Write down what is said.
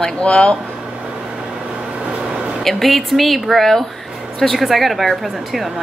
Like, well, it beats me, bro. Especially because I got to buy her a present too. I'm